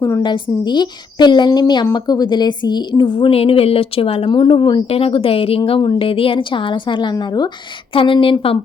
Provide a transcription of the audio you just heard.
ఉండాల్సింది, పిల్లల్ని మీ అమ్మకు వదిలేసి నువ్వు నేను వెళ్ళొచ్చే వాళ్ళము, నువ్వు ఉంటే నాకు ధైర్యంగా ఉండేది అని చాలాసార్లు అన్నారు. తనని నేను.